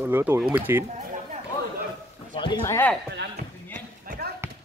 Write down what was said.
Lứa tuổi U19.